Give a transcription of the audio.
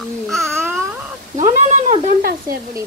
No, no, no, no, don't touch everybody.